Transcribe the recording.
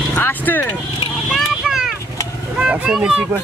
আসতে। একশো নিচে।